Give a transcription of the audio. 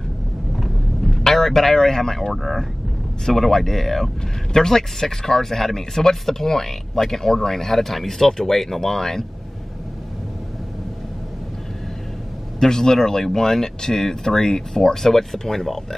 But I already have my order. So what do I do? There's like 6 cars ahead of me. So what's the point? Like in ordering ahead of time, you still have to wait in the line. There's literally 1, 2, 3, 4. So what's the point of all